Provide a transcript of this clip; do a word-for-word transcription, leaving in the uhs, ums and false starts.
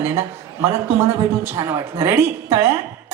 ना, मला तुम्हाला भेटून छान वाटलं. रेडी? तळ्या.